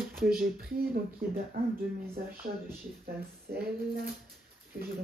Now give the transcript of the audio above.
Que j'ai pris, donc qui est un de mes achats de chez Fancel, que j'ai.